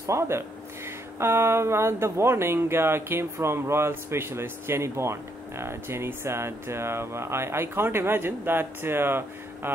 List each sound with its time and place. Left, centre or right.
0.0 s speech: right